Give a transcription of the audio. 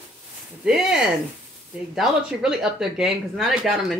Then, the Dollar Tree really upped their game because now they got them in